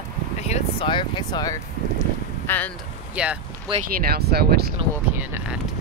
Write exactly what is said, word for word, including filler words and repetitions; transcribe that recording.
I'm here with Soph. Hey Soph. And yeah, we're here now, so we're just gonna walk in at